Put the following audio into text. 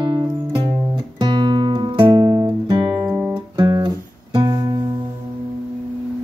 (no speech)